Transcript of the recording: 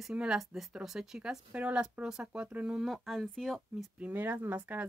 Sí me las destrocé, chicas, pero las Prosa 4 en 1 han sido mis primeras máscaras.